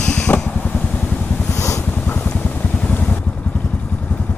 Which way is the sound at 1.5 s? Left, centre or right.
Left.